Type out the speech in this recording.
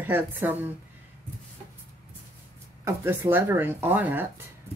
Had some of this lettering on it.